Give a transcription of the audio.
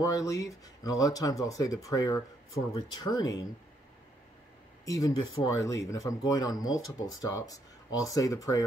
I leave, and a lot of times I'll say the prayer for returning even before I leave. And if I'm going on multiple stops, I'll say the prayer.